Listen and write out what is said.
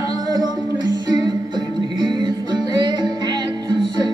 On the ship, and here's what they had to say.